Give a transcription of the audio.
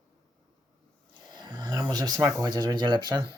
A może w smaku chociaż będzie lepsze.